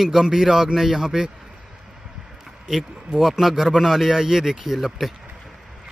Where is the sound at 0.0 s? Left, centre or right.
Centre.